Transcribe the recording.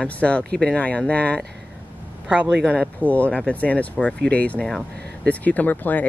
So keeping an eye on that. Probably gonna pull, and I've been saying this for a few days now, this cucumber plant.